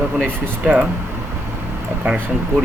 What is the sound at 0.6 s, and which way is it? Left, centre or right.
Speech, right.